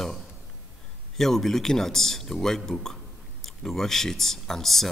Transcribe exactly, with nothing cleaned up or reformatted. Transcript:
Here we'll be looking at the workbook, the worksheets, and cell.